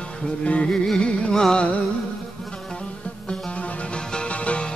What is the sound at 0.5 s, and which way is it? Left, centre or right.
Music, left.